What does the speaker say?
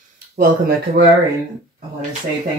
Welcome, Aquarian. I want to say thank